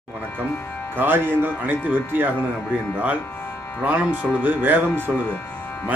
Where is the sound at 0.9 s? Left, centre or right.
Right.